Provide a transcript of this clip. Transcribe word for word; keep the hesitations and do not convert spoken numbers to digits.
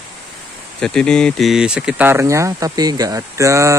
Jadi ini di sekitarnya tapi nggak ada.